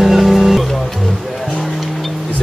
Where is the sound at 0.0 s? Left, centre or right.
Centre.